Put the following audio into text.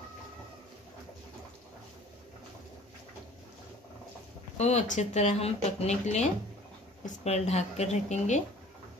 तो अच्छी तरह हम पकने के लिए इस पर ढक कर रखेंगे।